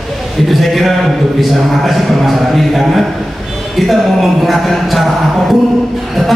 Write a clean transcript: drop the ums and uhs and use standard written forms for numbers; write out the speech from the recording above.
Itu saya kira untuk bisa mengatasi permasalahan ini, karena kita mau menggunakan cara apapun tetap.